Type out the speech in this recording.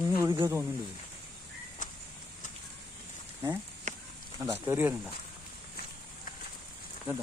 ഒഴുകുക തോന്നുന്നുണ്ട്. കണ്ടാ കയറി വരണ്ട.